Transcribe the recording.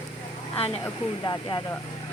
အဲ့နဲ့အခုလာပြတော့။